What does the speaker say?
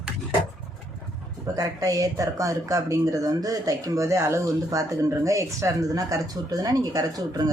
இப்போ கரெக்டாக ஏற்றறக்கம் இருக்கா அப்படிங்கிறது வந்து தைக்கும்போதே அளவு வந்து பார்த்துக்கிட்டுருங்க. எக்ஸ்ட்ரா இருந்ததுன்னா கரைச்சி விட்டுதுன்னா நீங்கள் கரைச்சி விட்ருங்க.